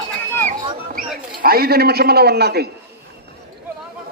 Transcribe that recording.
5 నిమిషముల ఉన్నది.